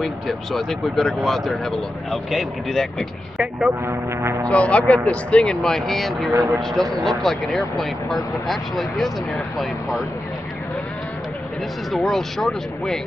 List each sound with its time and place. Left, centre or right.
0.0 s speech: centre
3.8 s speech: right
4.5 s speech: left; by 10.0 s centre
11.9 s speech: centre